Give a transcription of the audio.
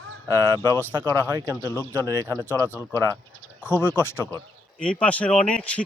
ব্যবস্থা করা হয়, কিন্তু লোকজনের এখানে চলাচল করা খুবই কষ্টকর। এই পাশের অনেক।